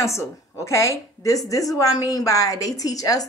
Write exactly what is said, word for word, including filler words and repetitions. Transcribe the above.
Cancel, okay? This, this is what I mean by they teach us.